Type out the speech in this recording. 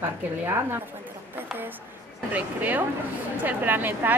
Parque Eliana, La Fuente de los Peces, Recreo, el planetario.